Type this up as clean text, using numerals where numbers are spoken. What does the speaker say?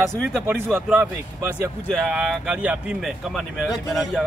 Asiuite polisi wa traffic basi akuje angalia apime kama nimelalia.